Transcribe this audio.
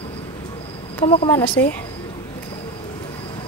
Kamu kemana sih?